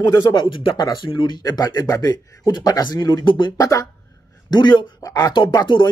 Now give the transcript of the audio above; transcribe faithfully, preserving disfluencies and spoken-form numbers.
Wọn tẹ sọ́ba, ó ti dá padà sí yín lórí. Ẹ gbà bẹ́ẹ̀, ó ti padà sí yín lórí gbogbo yín pátá, lórí àtọ́ba tó rọ.